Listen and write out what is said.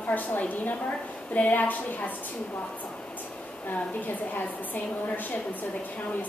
Parcel ID number, but it actually has two lots on it because it has the same ownership, and so the county.